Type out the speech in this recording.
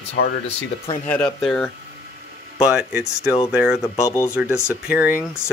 It's harder to see the printhead up there, but it's still there. The bubbles are disappearing.